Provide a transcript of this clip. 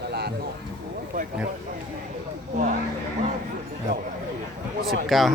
นะครับ 19